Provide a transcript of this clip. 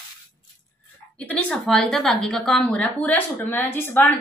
इतनी सफाई तो धागे का काम हो रहा है पूरे सूट में। जिस बाण।